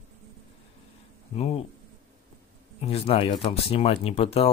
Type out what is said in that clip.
Ну, не знаю, я там снимать не пытался.